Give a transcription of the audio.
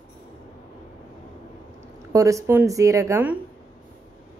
ஒரு ஸ்பூன் சீரகம்.